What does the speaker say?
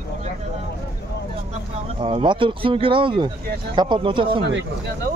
Motor qismini ko'ramizmi? Kapotni ochasizmi?